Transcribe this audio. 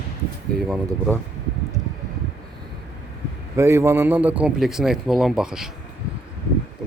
Eyvanıdır bura. Və eyvanından da kompleksin həyətinə olan baxış.